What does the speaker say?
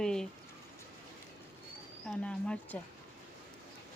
અને આ મરચાં.